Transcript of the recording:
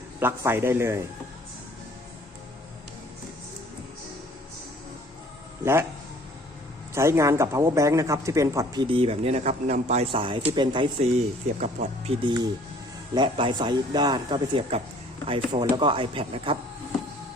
ปลั๊กไฟได้เลย และ ใช้งานกับ power bank นะครับที่เป็นพอร์ต PD แบบนี้นะครับนำปลายสายที่เป็น Type C เสียบกับพอร์ต PD และปลายสายอีกด้านก็ไปเสียบกับ iPhone แล้วก็ iPad นะครับ